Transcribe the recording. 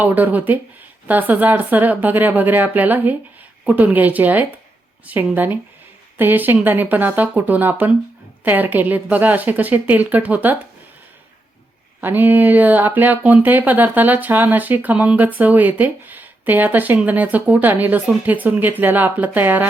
Powder होते. तर असं जाडसर भगऱ्या भगऱ्या आपल्याला हे कुटून घ्यायचे आहेत शेंगदाणे. तर हे शेंगदाणे पण आता कुटून आपण तयार केलेत. बघा असे कसे तेलकट होतात आणि आपल्या कोणत्याही पदार्थाला छान अशी खमंग चव येते. ते आता शेंगदाण्याचं कूट आणि लसूण ठेचून घेतलेला आपला तयार.